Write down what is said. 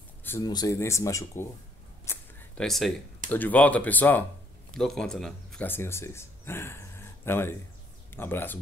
Não sei nem se machucou. Então é isso aí. Tô de volta, pessoal? Dou conta não. Ficar assim vocês. Tamo aí. Um abraço.